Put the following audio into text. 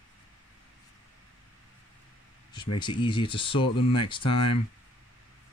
Just makes it easier to sort them next time.